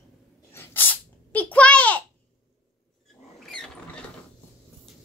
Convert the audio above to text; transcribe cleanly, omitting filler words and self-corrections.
Be quiet!